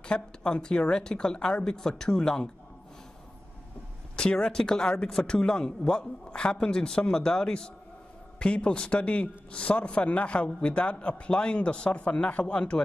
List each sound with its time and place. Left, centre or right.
0.0 s speech: centre
4.2 s a man's voice: centre